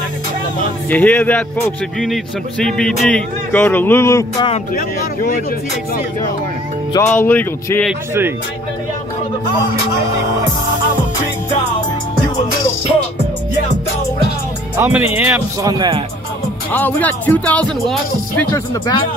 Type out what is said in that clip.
You hear that, folks? If you need some CBD, go to Lulu Farms in Georgia, South Carolina. It's all legal, THC. I'm a big dog, you a little pup. Yeah, I'm throwed off. How many amps on that? We got 2,000 watts of speakers in the back.